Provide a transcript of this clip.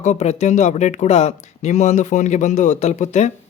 ಪ್ರತಿಯೊಂದು ಅಪ್ಡೇಟ್ ಕೂಡ ನಿಮ್ಮ ಒಂದು ಫೋನ್ಗೆ ಬಂದು ತಲುಪುತ್ತೆ.